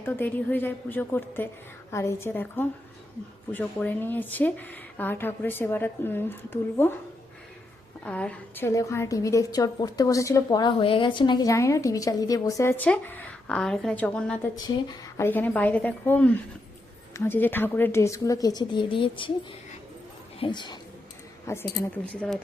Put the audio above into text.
এত দেরি হয়ে যায় পুজো করতে। আর এই যে দেখো পুজো করে নিয়েছি, আর ঠাকুরের সেবাটা তুলবো। আর ছেলে ওখানে টিভি দেখছে, ওর পড়তে বসেছিল, পড়া হয়ে গেছে নাকি জানি না, টিভি চালিয়ে দিয়ে বসে আছে। আর এখানে জগন্নাথ আছে। আর এখানে বাইরে দেখো হচ্ছে যে ঠাকুরের ড্রেসগুলো কেচে দিয়ে দিয়েছি, এই যে। আর সেখানে তুলসী তলায়।